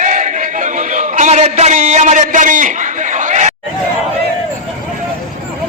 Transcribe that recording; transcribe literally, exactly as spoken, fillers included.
আমাদের দাবি, আমাদের দাবি।